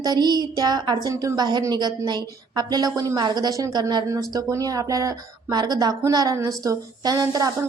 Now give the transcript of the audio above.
तरीही त्या अडचणीतून बाहेर निघत नाही. आपल्याला कोणी मार्गदर्शन करणारं नसतो, कोणी आपल्याला मार्ग दाखवणारा नसतो. त्यानंतर आपण.